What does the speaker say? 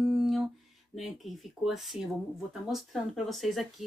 né, que ficou assim. Eu vou tá mostrando pra vocês aqui.